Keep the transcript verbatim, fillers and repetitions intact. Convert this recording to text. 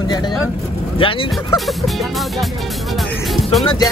জায়গাটা জানো? জানি না। সোমনাথ।